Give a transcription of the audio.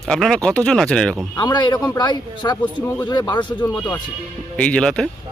আপনারা কতজন আছেন এরকম? আমরা এরকম প্রায় সারা পশ্চিমবঙ্গ জুড়ে 1200 জন মতো আছি। এই জেলাতে?